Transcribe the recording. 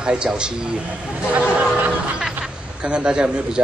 海角蜥蜴，看看大家有没有比较。